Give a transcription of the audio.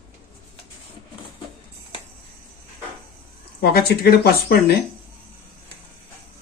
ఒక చిటికెడు పసుపు అండి.